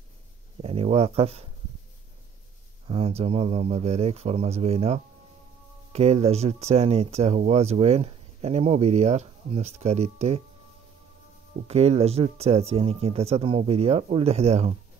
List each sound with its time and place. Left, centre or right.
0.6 s a sound: right
2.9 s speech: right
11.6 s speech: right